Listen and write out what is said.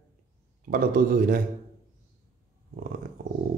Bắt đầu tôi gửi đây.